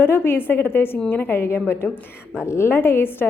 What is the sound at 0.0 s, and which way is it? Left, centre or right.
A woman's voice, left.